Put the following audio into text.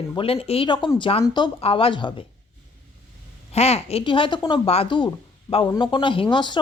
বললেন এই রকম জান্তব আওয়াজ হবে। হ্যাঁ, এটি হয়তো কোনো বাদুড় বা অন্য কোনো হিংস্র।